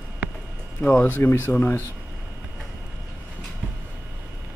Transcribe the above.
Oh, this is gonna be so nice.